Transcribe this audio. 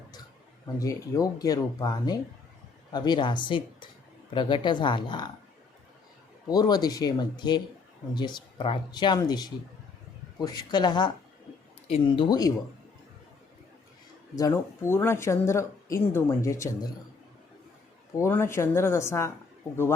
म्हणजे योग्य रूपाने, अभिरासीत प्रगट झाला. पूर्व दिशेमध्ये म्हणजेच प्राच्याम दिशी पुष्कलः इंदू इव, जणू पूर्णचंद्र, इंदू म्हणजे चंद्र, पूर्णचंद्र जसा उगवा.